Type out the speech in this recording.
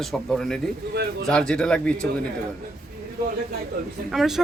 সব ধরনেরই, যার যেটা লাগবে ইচ্ছে মতো নিতে পারবে। আমরা।